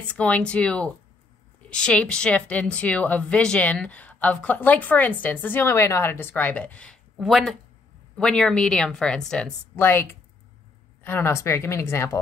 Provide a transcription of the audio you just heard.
It's going to shape shift into a vision of, like, for instance, this is the only way I know how to describe it. When you're a medium, for instance, like, I don't know, Spirit, give me an example.